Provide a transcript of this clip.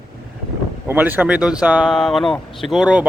Umalis kami doon sa ano, siguro.